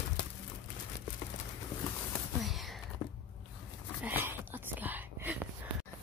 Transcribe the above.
Okay, let's go.